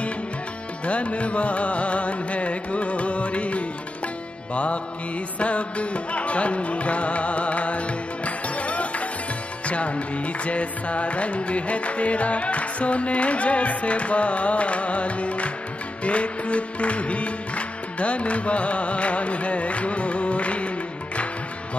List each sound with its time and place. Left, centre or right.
0.8 s music: left
5.4 s music: left